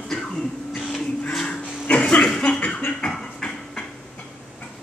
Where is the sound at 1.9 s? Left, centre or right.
Left.